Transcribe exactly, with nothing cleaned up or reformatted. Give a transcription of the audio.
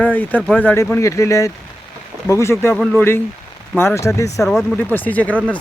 इतर फळझाडे पण घेतलेली आहेत. बघू शकतो आपण लोडिंग. महाराष्ट्रातील सर्वात मोठी पस्तीस एकरात नर्सरी.